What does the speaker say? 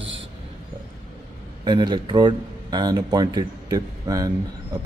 An electrode and a pointed tip and a